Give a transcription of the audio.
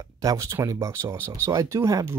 That was 20 bucks also. So I do have